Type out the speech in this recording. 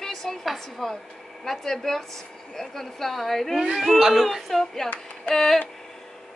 Songfestival. Met de Birds Gonna Fly. Anouk. Ja.